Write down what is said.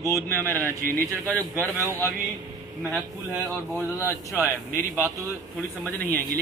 गोद में हमें रहना चाहिए। नेचर का जो गर्भ है वो काफ़ी महत्वपूर्ण है और बहुत ज़्यादा अच्छा है। मेरी बात तो थोड़ी समझ नहीं आएंगी।